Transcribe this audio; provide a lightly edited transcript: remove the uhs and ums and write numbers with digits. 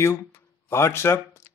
WhatsApp.